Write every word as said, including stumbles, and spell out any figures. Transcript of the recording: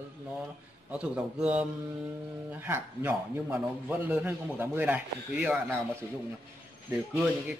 nó nó thuộc dòng cưa hạng nhỏ nhưng mà nó vẫn lớn hơn con một tám mươi này. Thì quý vị bạn nào mà sử dụng để cưa những cái